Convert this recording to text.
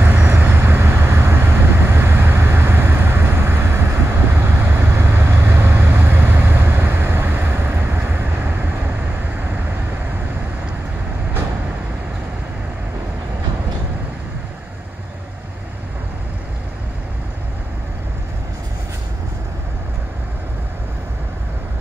(no speech)